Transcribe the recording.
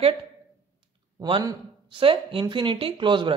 1 से infinity close bracket.